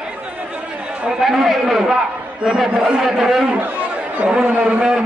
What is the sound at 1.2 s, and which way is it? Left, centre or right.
A man's voice, centre.